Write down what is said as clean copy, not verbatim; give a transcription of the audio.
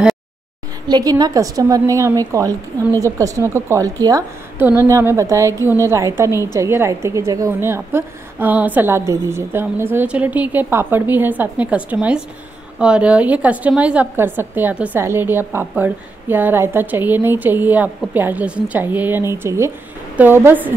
है। लेकिन ना कस्टमर ने हमें कॉल, हमने जब कस्टमर को कॉल किया तो उन्होंने हमें बताया कि उन्हें रायता नहीं चाहिए, रायते की जगह उन्हें आप सलाद दे दीजिए। तो हमने सोचा चलो ठीक है, पापड़ भी है साथ में कस्टमाइज्ड, और ये कस्टमाइज़ आप कर सकते हैं, या तो सैलेड या पापड़ या रायता चाहिए नहीं चाहिए, आपको प्याज लहसुन चाहिए या नहीं चाहिए। तो बस।